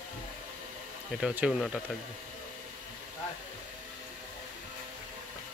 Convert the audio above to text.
এটা হচ্ছে ওড়নাটা থাকবে।